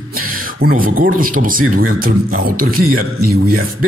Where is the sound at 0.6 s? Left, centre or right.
Right.